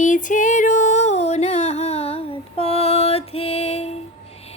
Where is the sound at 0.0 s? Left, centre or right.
Left.